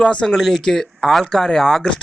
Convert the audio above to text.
വിശ്വാസങ്ങളിലേക്ക് ആൾക്കാരെ ആകൃഷ്ട.